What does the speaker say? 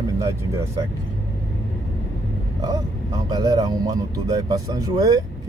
Terminar de ingressar aqui. Ó, a galera arrumando tudo aí pra São João.